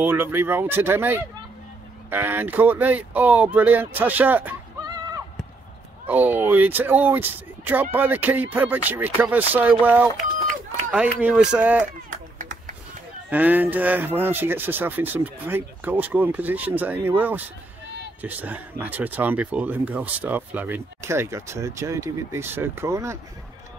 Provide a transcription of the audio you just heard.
Oh, lovely roll to Demi. And Courtney. Oh, brilliant. Tasha. Oh, it's dropped by the keeper, but she recovers so well. Amy was there. And, well, she gets herself in some great goal-scoring positions, Amy Wells. Just a matter of time before them goals start flowing. Okay, got Jodie with this corner.